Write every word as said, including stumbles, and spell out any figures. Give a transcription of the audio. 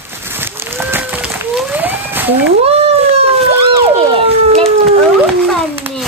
Wow! Let's open it.